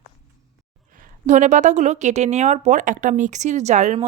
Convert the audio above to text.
ধনেপাতাগুলো কেটে নেওয়ার পর একটা মিক্সির জারের মধ্যে।